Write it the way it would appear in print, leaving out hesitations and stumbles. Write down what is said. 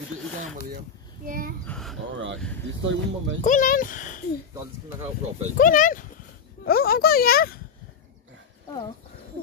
Get you down, William. Yeah. All right. You stay with Mummy. Go on then. Dad's going to help Robbie. Go on then. Oh, I've got you. Oh.